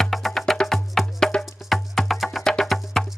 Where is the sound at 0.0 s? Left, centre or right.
Centre.